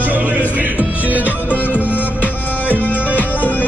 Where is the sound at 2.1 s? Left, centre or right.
Left.